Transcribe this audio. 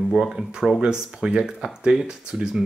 Work in Progress Projekt Update zu diesem